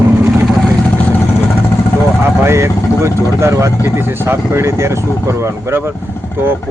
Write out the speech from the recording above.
મૃત્યુ પણ થઈ શકે છે મિત્રો. તો આ ભાઈએ એક ખૂબ જ જોરદાર વાત કીધી છે, સાપ કરડે ત્યારે શું કરવાનું, બરાબર? તો.